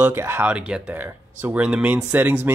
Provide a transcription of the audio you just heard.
Look at how to get there. So we're in the main settings menu.